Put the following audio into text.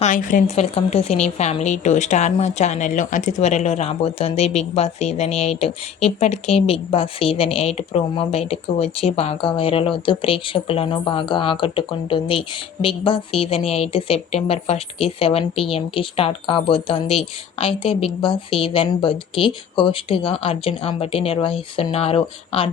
Hi friends, welcome to Cine Family 2. Star మా ఛానల్లో అతి త్వరలో రాబోతోంది big boss season 8. ఇప్పటికే big boss season 8 promo బయటకు వచ్చి బాగా వైరల్ అవుతూ ప్రేక్షకులను బాగా ఆకట్టుకుంటుంది. Big boss season 8 September 1కి 7 PMకి స్టార్ట్ కాబోతోంది. అయితే big boss season బజ్కి హోస్ట్గా Arjun Ambati నిర్వహిస్తున్నారు.